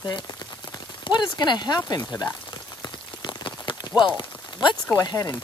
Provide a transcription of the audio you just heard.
it, what is going to happen to that? Well, let's go ahead and